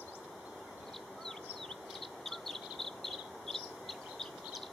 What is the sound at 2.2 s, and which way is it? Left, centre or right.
Bird, centre.